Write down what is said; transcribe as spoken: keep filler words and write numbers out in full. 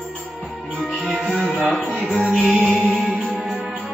無傷ナイフに。